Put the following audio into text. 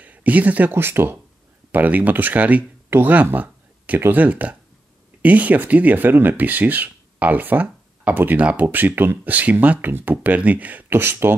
γίνεται ακουστό, παραδείγματος χάρη το γ και το δ. Οι ήχοι αυτοί διαφέρουν επίσης α από την άποψη των σχημάτων που παίρνει το στόμα.